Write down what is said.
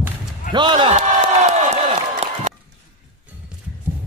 漂亮！漂亮！